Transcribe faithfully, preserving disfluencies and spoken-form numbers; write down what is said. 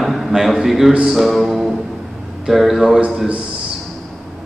Male figures, so there is always this.